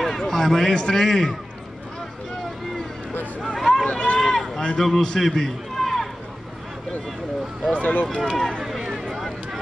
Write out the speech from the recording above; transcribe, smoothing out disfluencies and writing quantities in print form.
Hai, maestre! Hai, domnul Sebi! Asta e locul.